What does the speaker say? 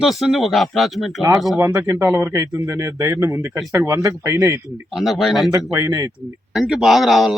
వస్తుంది ఒక అప్రాక్సిమేట్? నాకు 100 క్వింటాల వరకు అవుతుంది అనే ధైర్యం ఉంది. ఖచ్చితంగా 100కు పైనే అవుతుంది. 100కు పైన. 100కు పైనే అవుతుంది. కంకి బాగా రావాలా?